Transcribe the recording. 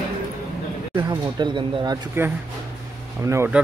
हम होटल के अंदर आ चुके हैं, हमने होटल।